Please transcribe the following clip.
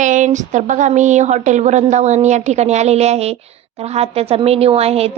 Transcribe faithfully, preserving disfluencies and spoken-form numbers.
Friends, तर बघा, मी hotel Vrindavan या ठिकाणी आलेले आहे. तर हा त्याचा मेन्यू आहे.